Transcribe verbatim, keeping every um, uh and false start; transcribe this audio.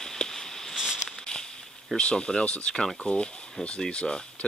Here's something else that's kind of cool, is these uh,